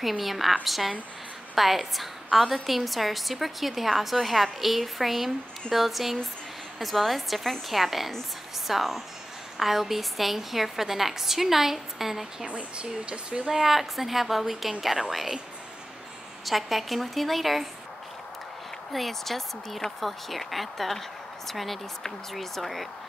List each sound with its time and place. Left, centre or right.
0.2 s a woman's voice: centre
12.4 s speech: right
13.5 s a woman's voice: centre
16.4 s a woman's voice: centre
18.9 s a woman's voice: centre